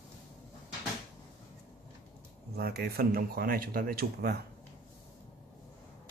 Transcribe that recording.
Và cái phần đóng khóa này chúng ta sẽ chụp vào.